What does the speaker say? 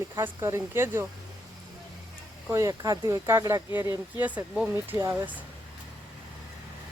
ખાસ કરીને કહેજો, કોઈએ ખાધી હોય કાગડા કેરી, એમ કહે છે કે બહુ મીઠી આવે છે.